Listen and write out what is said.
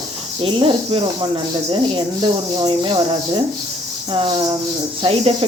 எல்லாருக்குமே ரொம்ப நல்லது. எந்த ஒரு நோயுமே வராது. Side effect.